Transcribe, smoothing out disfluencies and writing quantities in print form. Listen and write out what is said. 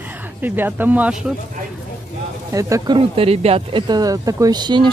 Ребята машут. Это круто, ребят. Это такое ощущение,